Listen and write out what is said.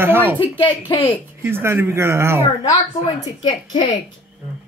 Going to get cake. He's not even gonna help. We are not going to get cake.